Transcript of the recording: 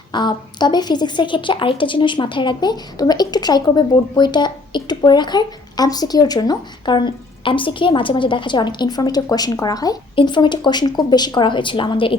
তবে ফিজিক্সের ক্ষেত্রে আরেকটা জিনিস মাথায় রাখবে, তোমরা একটু ট্রাই করবে বোর্ড বইটা একটু পড়ে রাখার এমসিকিউর জন্য, কারণ এমসিকিউ মাঝে মাঝে দেখা যায় অনেক ইনফরমেটিভ কোয়েশ্চেন করা হয়। ইনফরমেটিভ কোয়েশ্চেন খুব বেশি করা হয়েছিল আমাদের।